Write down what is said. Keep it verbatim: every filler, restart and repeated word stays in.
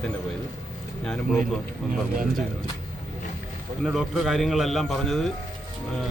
തന്നെ പോയത്. ഞാനും ബ്ലോക്ക് മെമ്പറും ഉണ്ടായിരുന്നു. പിന്നെ ഡോക്ടർ കാര്യങ്ങളെല്ലാം പറഞ്ഞത്.